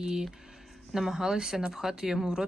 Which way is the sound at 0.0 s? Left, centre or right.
Centre.